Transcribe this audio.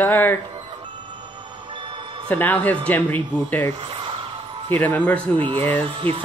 Dirt. So now his gem rebooted. He remembers who he is. He's